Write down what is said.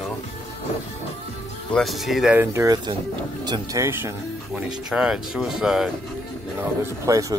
Blessed is he that endureth in temptation when he's tried. Suicide. You know, there's a place where